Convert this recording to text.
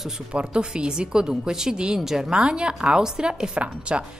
Su supporto fisico, dunque CD, in Germania, Austria e Francia.